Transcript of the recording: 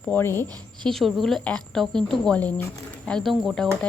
পরে সেই চর্বিগুলো একটাও কিন্তু গলেনি, একদম গোটা গোটা।